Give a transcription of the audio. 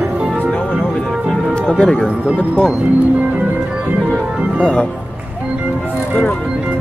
There's no one over there to claim that Go get it, Glenn. Go get the ball. Uh-oh. Literally.